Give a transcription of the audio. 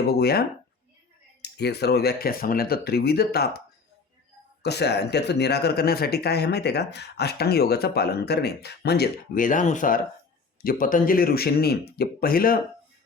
बघूया. हे सर्व व्याख्या समजल्यानंतर त्रिविध ताप कसं आहे आणि त्याचं निराकरण करण्यासाठी काय आहे माहिती आहे का? अष्टांग योगाचं पालन करणे. म्हणजेच वेदानुसार जे पतंजली ऋषींनी जे पहिलं